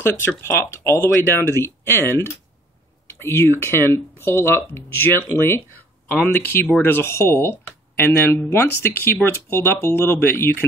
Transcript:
clips are popped all the way down to the end, you can pull up gently on the keyboard as a whole, and then once the keyboard's pulled up a little bit, you can